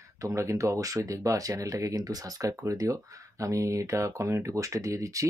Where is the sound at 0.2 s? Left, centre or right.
Right.